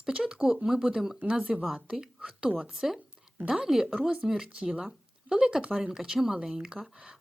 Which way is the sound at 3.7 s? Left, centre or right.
Centre.